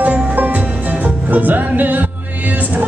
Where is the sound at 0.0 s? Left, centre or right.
Right.